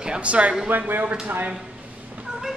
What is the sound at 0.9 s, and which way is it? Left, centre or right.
Speech, right.